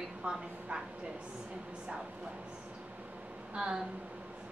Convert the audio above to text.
Common practice in the Southwest.